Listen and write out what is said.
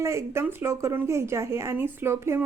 एकदम स्लो करून घ्यायचे आहे आणि स्लो फ्लेम.